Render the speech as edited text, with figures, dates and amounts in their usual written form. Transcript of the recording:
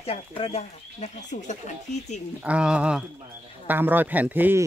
จากกระดาษนะคะสู่สถานที่จริง ตามรอยแผนที่